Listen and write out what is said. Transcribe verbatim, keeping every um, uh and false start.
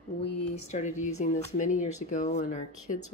We started using this many years ago when our kids